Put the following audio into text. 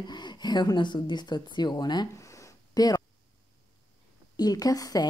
è una soddisfazione, però il caffè.